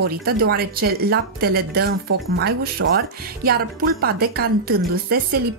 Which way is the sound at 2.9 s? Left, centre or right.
Right.